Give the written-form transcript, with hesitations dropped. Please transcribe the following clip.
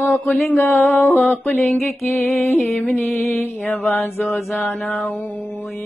Qulinga qulingikî minî van zozana.